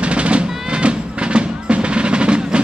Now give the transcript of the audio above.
(no speech)